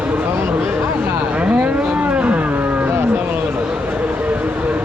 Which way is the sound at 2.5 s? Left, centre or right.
Right.